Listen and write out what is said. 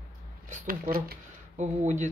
В ступор вводит.